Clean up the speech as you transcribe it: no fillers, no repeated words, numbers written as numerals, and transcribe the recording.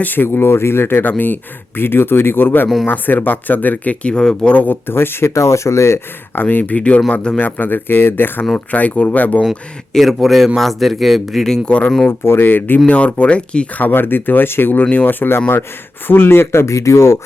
সেগুলো রিলেটেড আমি ভিডিও তৈরি করব এবং মাছের বাচ্চাদেরকে কিভাবে বড় করতে হয় সেটাও আসলে আমি ভিডিওর মাধ্যমে আপনাদেরকে দেখানোর ট্রাই করব। এবং এরপরে মাছদেরকে ব্রিডিং করানোর পরে, ডিম নেওয়ার পরে কি খাবার দিতে হয় সেগুলো নিয়েও আসলে আমার ফুললি একটা ভিডিও।